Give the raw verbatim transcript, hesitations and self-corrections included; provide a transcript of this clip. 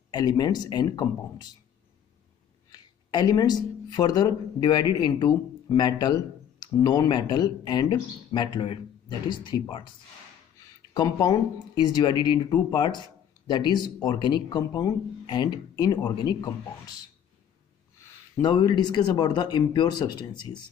Elements and compounds. Elements further divided into metal, non-metal and metalloid, that is three parts. Compound is divided into two parts, that is organic compound and inorganic compounds. Now we will discuss about the impure substances.